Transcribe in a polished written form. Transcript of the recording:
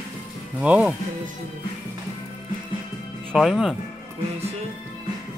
Nima u? Choymi? Bunisi.